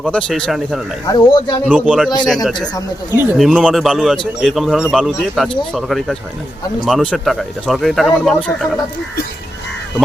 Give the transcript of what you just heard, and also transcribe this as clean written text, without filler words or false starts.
কথা, সেই স্যান্ড এখানে নাই। Low quality sand আছে, নিম্নমানের বালু আছে। এরকম ধরনের বালু দিয়ে কাজ সরকারি কাজ হয় না। মানুষের টাকা এটা, সরকারি টাকা মানে মানুষের টাকা না। তো।